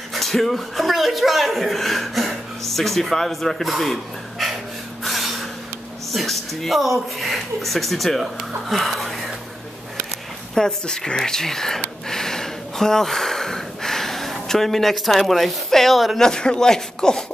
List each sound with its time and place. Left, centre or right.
0.1 s speech: centre
5.0 s a sound: centre
6.1 s speech: centre
10.5 s speech: centre
12.1 s gasp: centre
16.2 s speech: centre